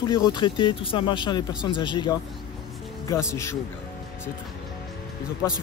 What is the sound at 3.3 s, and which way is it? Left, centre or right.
Speech, centre.